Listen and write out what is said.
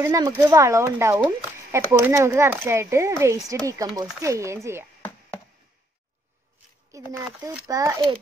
നമുക്ക് വളം ഉണ്ടാവും, എപ്പോഴും നമുക്ക് കറക്റ്റായിട്ട് വേസ്റ്റ് ഡീകമ്പോസ് ചെയ്യുകയും ചെയ്യാം. ഇതിനകത്ത് ഇപ്പം.